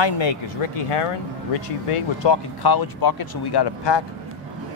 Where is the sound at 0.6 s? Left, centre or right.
Left.